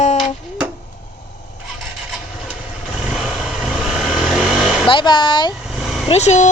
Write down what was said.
Bye bye Krishu.